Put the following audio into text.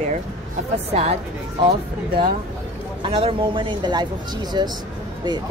A facade of the another moment in the life of Jesus.